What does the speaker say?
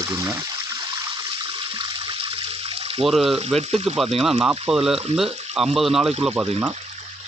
இருக்குங்க. ஒரு வெட்டுக்கு பார்த்தீங்கன்னா 40லேருந்து 50 நாளைக்குள்ளே பார்த்தீங்கன்னா.